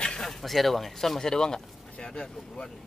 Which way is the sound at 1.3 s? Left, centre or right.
Centre.